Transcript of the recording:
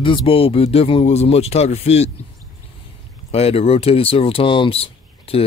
This bulb, it definitely was a much tighter fit. I had to rotate it several times to